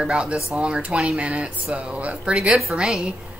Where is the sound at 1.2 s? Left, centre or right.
Centre.